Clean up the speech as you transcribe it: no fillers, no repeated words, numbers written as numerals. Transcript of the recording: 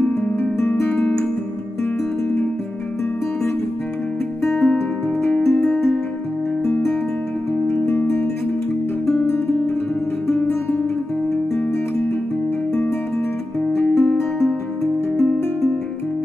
(no speech)